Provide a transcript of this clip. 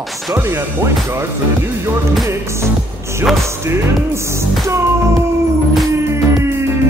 Starting at point guard for the New York Knicks, Justin Stoney.